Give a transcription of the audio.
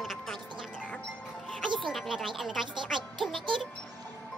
About the Darkest Day after all. Are you saying that Red Light and the Darkest Day are connected?